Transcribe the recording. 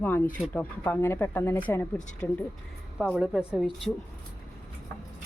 വാങ്ങിച്ചു കേട്ടോ. അപ്പോൾ അങ്ങനെ പെട്ടെന്ന് തന്നെ ചെന പിടിച്ചിട്ടുണ്ട്. അപ്പോൾ അവൾ പ്രസവിച്ചു.